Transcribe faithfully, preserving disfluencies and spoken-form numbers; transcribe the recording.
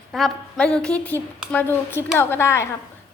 นะครับ มาดูคลิปทิปมาดูคลิปเราก็ได้ครับ